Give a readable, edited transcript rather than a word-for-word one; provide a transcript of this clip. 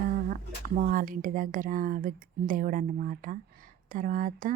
అమ్మ వాళ్ళ ఇంటి దగ్గర దేవుడు అన్నమాట. తర్వాత.